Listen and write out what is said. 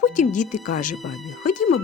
Потім дід і каже бабі: "Ходімо.